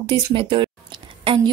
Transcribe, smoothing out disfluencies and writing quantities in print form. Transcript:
This method and